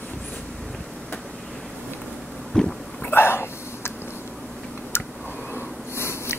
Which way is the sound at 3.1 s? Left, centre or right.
Left.